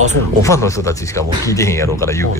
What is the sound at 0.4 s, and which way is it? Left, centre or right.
Speech, centre.